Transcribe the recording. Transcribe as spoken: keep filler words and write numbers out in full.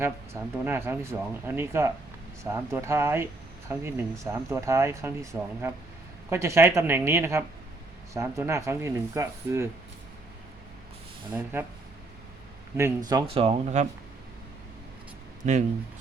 ครับสามตัวหน้าครั้งที่สองอันนี้ก็สามตัวท้ายครั้งที่หนึ่ง สามตัวท้ายครั้งที่สองนะครับ ก็จะใช้ตำแหน่งนี้นะครับสามตัวหน้าครั้งที่หนึ่งก็คืออะไรนะครับหนึ่ง สอง สองนะครับหนึ่ง